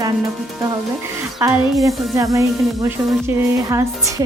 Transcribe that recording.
রান্না করতে হবে। আর এই দেখো জামাই এখানে বসে বসে হাসছে।